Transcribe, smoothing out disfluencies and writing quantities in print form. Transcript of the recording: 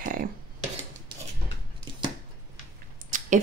Okay. If